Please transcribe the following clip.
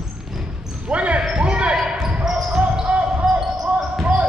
Swing it, move it. Up, up, up, up, push, push.